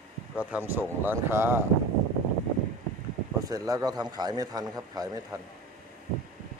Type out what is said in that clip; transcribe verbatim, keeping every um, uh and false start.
ก็ทำส่งร้านค้า พอเสร็จแล้วก็ทำขายไม่ทันครับขายไม่ทัน